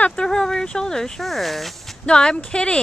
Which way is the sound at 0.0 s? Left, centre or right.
Centre.